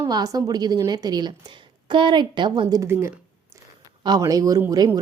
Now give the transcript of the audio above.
வாசம் பிடிக்குதுங்கன்னே தெரியல. கரெக்டாக வந்துடுதுங்க. அவனை ஒரு முறை.